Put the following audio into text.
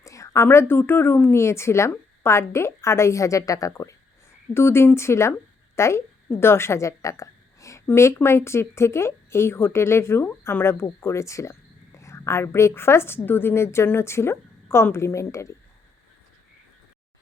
আমরা দুটো রুম নিয়েছিলাম, পার ডে 2500 টাকা করে। দুদিন ছিলাম, তাই 10,000 টাকা। মেক মাই ট্রিপ থেকে এই হোটেলের রুম আমরা বুক করেছিলাম। আর ব্রেকফাস্ট দুদিনের জন্য ছিল কমপ্লিমেন্টারি।